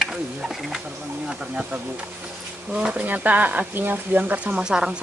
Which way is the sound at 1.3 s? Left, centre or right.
Centre.